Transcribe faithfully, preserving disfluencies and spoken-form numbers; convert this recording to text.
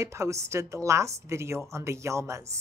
I posted the last video on the llamas.